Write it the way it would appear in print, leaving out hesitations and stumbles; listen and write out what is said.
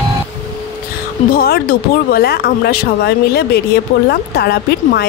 ভর দুপুরবেলা আমরা সবাই মিলে বেরিয়ে পড়লাম তারাপীঠ মায়ের।